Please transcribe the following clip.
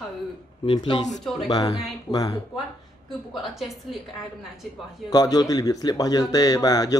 មានភ្លី ចូលដោយខ្លួនឯង ព្រោះពួកគាត់គឺពួកគាត់អត់ចេះស្លៀកខោអាវតំណាងជាតិរបស់យើង គាត់យល់ពីរបៀបស្លៀករបស់យើងទេបាទ។